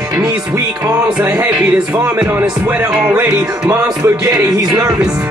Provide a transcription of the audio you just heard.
Knees weak, arms are heavy. There's vomit on his sweater already. Mom's spaghetti, he's nervous.